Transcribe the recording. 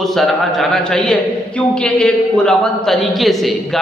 सराहा जाना चाहिए, क्योंकि एक पुरअमन तरीके से।